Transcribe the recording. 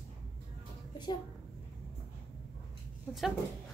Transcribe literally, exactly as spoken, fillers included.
What's up? What's up?